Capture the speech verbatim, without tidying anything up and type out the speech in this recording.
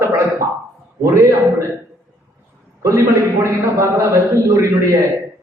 பழக்கமா ஒரே அம்புல. கொல்லிமலைக்கு போனீங்கன்னா பார்க்கலாம், வல்லியூரினுடைய.